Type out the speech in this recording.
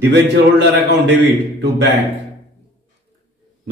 Debenture holder account debit to bank.